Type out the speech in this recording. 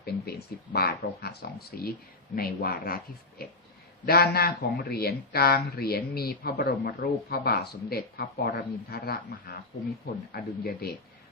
เป็นเหรียญ10 บาทโลหะ2สีในวาระที่ 11 ด้านหน้าของเหรียญกลางเหรียญมีพระบรมรูปพระบาทสมเด็จพระปรมินทรมหาภูมิพลอดุลยเดช